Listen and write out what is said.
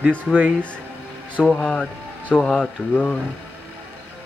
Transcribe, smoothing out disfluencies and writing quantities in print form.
This race, so hard, so hard to run.